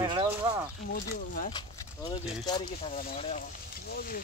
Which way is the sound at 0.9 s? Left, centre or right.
Left.